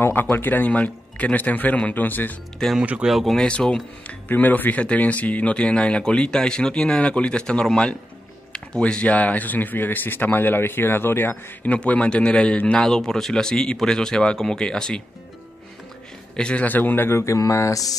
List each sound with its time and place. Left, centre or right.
0.0 s speech: left
2.8 s speech: centre
3.1 s speech: centre
3.3 s speech: centre
4.3 s speech: left
16.3 s speech: centre; by 17.9 s left